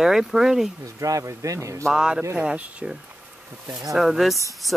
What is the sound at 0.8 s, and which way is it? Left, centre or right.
Speech, right.